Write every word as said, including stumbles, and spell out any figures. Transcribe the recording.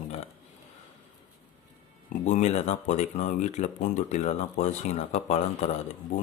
பூமியில் தான் புதைக்கணும். வீட்டில் பூந்தொட்டிலலாம் புதைச்சிங்கனாக்கா பலன் தராது. பூமி.